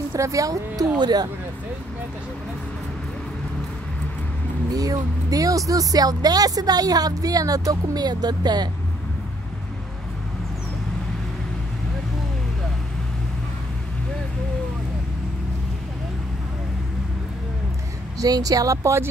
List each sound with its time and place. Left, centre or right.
0.1 s speech: right
4.7 s speech: right
18.2 s speech: right